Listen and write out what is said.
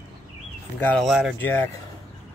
I've got a ladder jack.